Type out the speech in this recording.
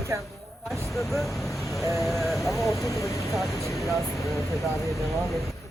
Doğum başladı. Ama ortaokula gittiği için biraz tedaviye devam ettik.